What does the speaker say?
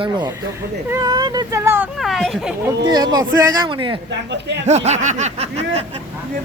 ยังหรอก หนูจะร้องไห้ เมื่อกี้เห็นบอกเสื้อยังวันนี้ ดังก็แจ้ง